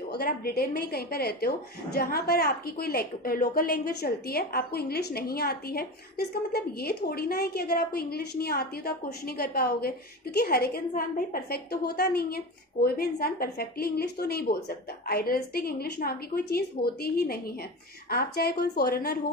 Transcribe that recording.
अगर आप ब्रिटेन में ही कहीं पर रहते हो जहाँ पर आपकी कोई लोकल लैंग्वेज चलती है, आपको इंग्लिश नहीं आती है, तो इसका मतलब ये थोड़ी ना है कि अगर आपको इंग्लिश नहीं आती है तो आप कुछ नहीं कर पाओगे, क्योंकि हर एक इंसान भाई परफेक्ट तो होता नहीं है, कोई भी इंसान परफेक्टली इंग्लिश तो नहीं बोल सकता। आइडियलिस्टिक इंग्लिश नाम की कोई चीज़ होती ही नहीं है। आप चाहे कोई फॉरेनर हो।